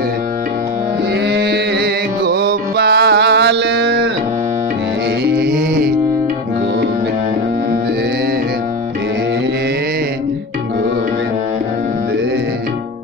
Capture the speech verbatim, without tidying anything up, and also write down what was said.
हे Gopal, हे Govind, हे Govind.